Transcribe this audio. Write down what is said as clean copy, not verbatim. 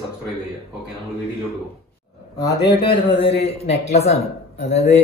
Subscribe ചെയ്യുക. Okay, നമ്മൾ വീഡിയോയിലോട്ട് പോകും. ആദ്യമായിട്ട് വരുന്നത് ഒരു നെക്ലസ് ആണ്. അതായത്